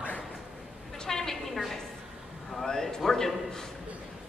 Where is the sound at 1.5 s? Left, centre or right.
Centre.